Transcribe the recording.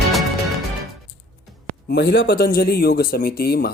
महिला पतंजली योग समिती.